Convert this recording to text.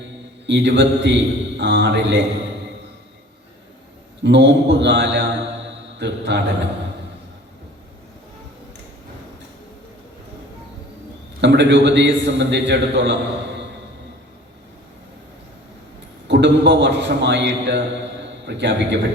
26-ലെ നോമ്പുകാല തീർത്ഥാടനം നമ്മുടെ രൂപതയെ സംബന്ധിച്ചിടത്തോളം കുടുംബ വർഷമായിട്ട് പ്രഖ്യാപിക്കപ്പെട്ടു.